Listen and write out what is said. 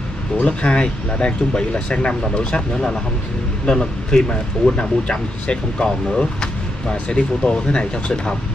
của lớp 2 là đang chuẩn bị là sang năm là đổi sách nữa là không, nên là khi mà phụ huynh nào mua chậm sẽ không còn nữa và sẽ đi photo thế này cho học sinh học.